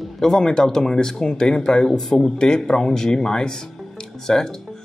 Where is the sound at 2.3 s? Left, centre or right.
Centre.